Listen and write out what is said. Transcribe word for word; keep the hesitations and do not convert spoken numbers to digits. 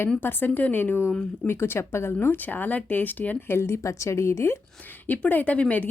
Ten percent నేను మీకు చెప్పగలను. చాలా tasty and healthy పచ్చడి ఇది. ఇప్పుడైతే అవి మెదిగి.